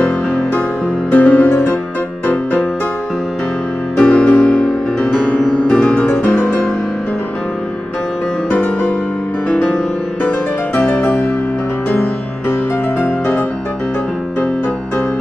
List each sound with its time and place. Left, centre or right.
1.1 s music: left
3.9 s music: centre
5.7 s music: centre
8.5 s music: left
9.5 s music: centre
10.8 s music: left